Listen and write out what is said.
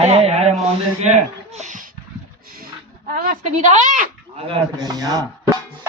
யாரம்மா வந்திருக்கு? ஆகாஷ் கனிடா. ஆகாச கனியா?